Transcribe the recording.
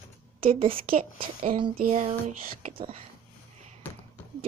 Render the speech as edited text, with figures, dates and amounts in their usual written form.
Did the skit, and yeah, we're just gonna